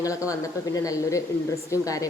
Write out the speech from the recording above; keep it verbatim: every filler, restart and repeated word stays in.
വന്നപ്പോൾ പിന്നെ നല്ലൊരു ഇൻട്രസ്റ്റും കാര്യങ്ങളും.